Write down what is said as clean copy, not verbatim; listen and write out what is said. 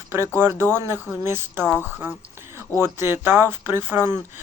В прикордонних містах. От, та в